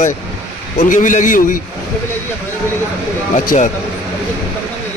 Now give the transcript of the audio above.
उनके भी लगी होगी। अच्छा।